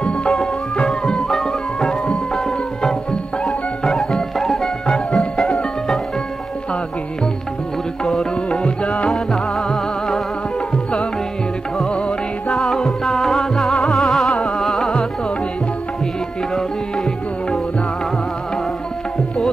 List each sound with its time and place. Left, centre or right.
0.0 s music: centre
4.8 s music: centre
8.0 s music: centre
9.1 s music: centre
12.4 s music: centre
16.5 s tabla: centre